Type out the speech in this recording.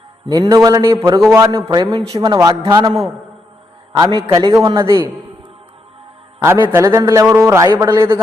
నిన్ను వలని పొరుగువారిని ప్రేమించమని వాగ్దానము ఆమె కలిగి ఉన్నది. ఆమె తల్లిదండ్రులు ఎవరూ రాయబడలేదు.